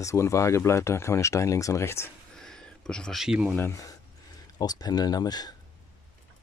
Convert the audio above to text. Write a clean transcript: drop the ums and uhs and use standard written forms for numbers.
Das so in Waage bleibt, da kann man den Stein links und rechts ein bisschen verschieben und dann auspendeln damit.